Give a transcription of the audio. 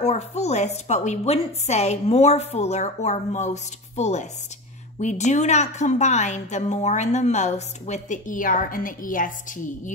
Or fullest, but we wouldn't say more fuller or most fullest. We do not combine the more and the most with the ER and the EST.